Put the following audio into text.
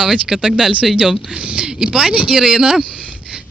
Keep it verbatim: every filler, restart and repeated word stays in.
Лавочка, так дальше йдемо. І пані Ірина.